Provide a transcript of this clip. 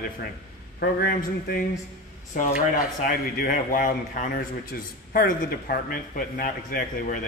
Different programs and things. So right outside we do have Wild Encounters, which is part of the department, but not exactly where they